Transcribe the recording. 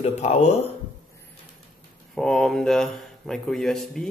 The power from the micro USB.